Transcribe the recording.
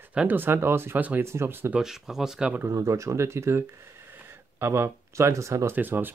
Sah interessant aus. Ich weiß auch jetzt nicht, ob es eine deutsche Sprachausgabe hat oder nur deutsche Untertitel. Aber sah interessant aus, deswegen habe ich